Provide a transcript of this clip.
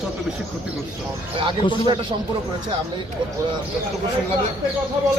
তত বেশি ক্ষতিগ্রস্ত। আগের প্রশ্ন একটা সম্পূর্ণ করেছে, আমি যতটুকু শুনলাম।